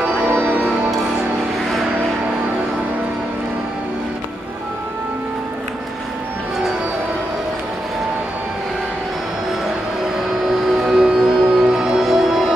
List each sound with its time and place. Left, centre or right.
0.3 s music: right
10.9 s music: centre